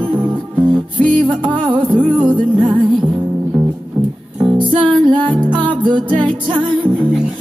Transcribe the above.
Fever all through the night. Sunlight of the daytime.